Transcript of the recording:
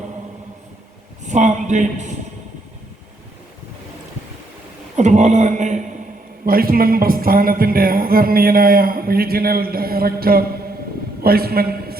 Sam James, അതുപോലെ തന്നെ wise men പ്രസ്ഥാനത്തിന്റെ ആദരണീയനായ regional director wise men.